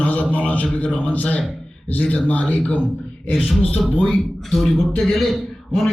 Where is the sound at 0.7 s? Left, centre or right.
Left.